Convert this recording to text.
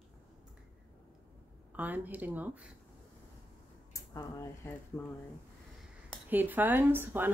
I'm heading off. I have my headphones, one